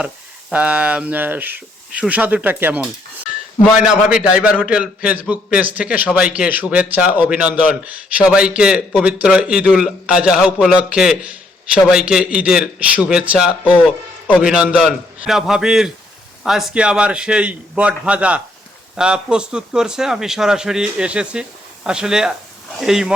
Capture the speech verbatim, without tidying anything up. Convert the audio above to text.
আহ, সুস্বাদুটা কেমন। ময়না ভাবি driver hotel Facebook page থেকে সবাইকে শুভেচ্ছা, অভিনন্দন। সবাইকে পবিত্র ঈদুল আজহা উপলক্ষে সবাইকে ঈদের শুভেচ্ছা ও অভিনন্দন। ময়না ভাবির আজকে আবার সেই বট ভাজা আহ, প্রস্তুত করছে। আমি সরাসরি এসেছি। আসলে এই।